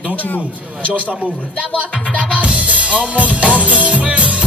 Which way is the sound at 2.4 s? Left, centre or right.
Right.